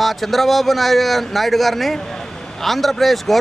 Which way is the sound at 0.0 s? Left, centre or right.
Centre.